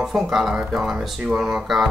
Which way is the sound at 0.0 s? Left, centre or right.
Centre.